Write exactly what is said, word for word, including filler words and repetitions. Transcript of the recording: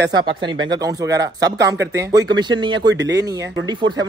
पैसा, Pakistani bank accounts वगैरह सब काम करते हैं। कोई कमीशन नहीं है, कोई डिले नहीं है, twenty four seven.